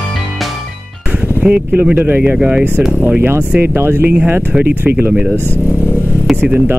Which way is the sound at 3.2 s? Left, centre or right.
Right.